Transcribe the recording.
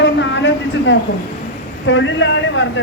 ഒന്ന് ആലോചിച്ച് നോക്കൂ, തൊഴിലാളി വർഗ.